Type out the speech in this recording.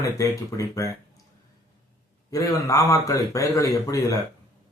தேக்கி பிடிப்பேன், இறைவன் நாமாக்களை பெயர்களை எப்படி இதில்.